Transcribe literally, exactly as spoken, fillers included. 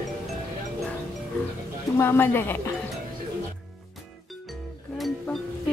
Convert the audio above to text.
Nagmamadali. Grandpa.